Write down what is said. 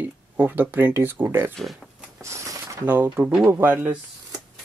Of the print is good as well. Now to do a wireless